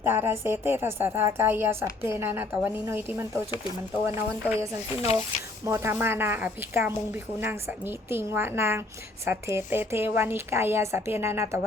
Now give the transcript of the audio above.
Dasete dasadhā kāyā sabbe nānattavaṇṇino, iddhimanto jutimanto vaṇṇavanto yasassino, modamānā abhikkāmuṃ bhikkhūnaṃ samitiṃ vanaṃ. Saṭṭhete devanikāyā sabbe nānattavaṇṇino,